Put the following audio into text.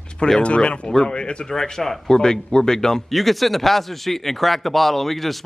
Just put it into the manifold. That way it's a direct shot. We're big dumb. You could sit in the passenger seat and crack the bottle and we could just